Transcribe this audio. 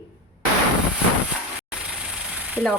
ఇలా.